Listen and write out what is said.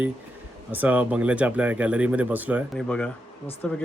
असं बंगल्याच्या आपल्या गॅलरीमध्ये बसलो आहे आणि बघा मस्तपैकी.